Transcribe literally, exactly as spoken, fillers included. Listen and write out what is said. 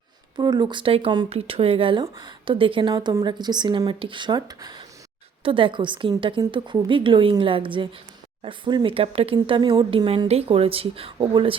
পুরো লুকসটাই কমপ্লিট হয়ে গেল। তো দেখে নাও তোমরা কিছু সিনেম্যাটিক শট। তো দেখো, স্কিনটা কিন্তু খুবই গ্লোয়িং লাগছে। আর ফুল মেকআপটা কিন্তু আমি ওর ডিম্যান্ডেই করেছি। ও বলেছে।